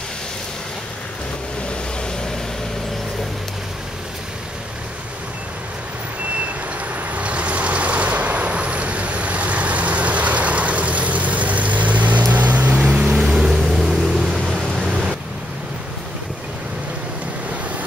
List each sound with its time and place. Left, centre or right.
7.2 s vehicle: right; by 14.9 s centre
14.9 s pink noise: right